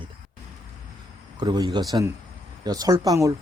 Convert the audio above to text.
그리고 이것은 솔방울.